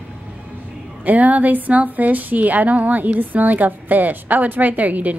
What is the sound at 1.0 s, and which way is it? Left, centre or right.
A woman's voice, right.